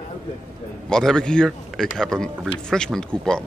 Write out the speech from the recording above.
Wat heb ik hier? Ik heb een refreshment coupon.